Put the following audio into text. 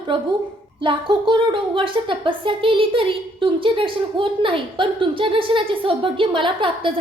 प्रभू, लाखो करोडो वर्ष तपस्या केली तरी तुमचे दर्शन होत नाही, पण तुमच्या दर्शनाचे सौभाग्य मला प्राप्त झाले.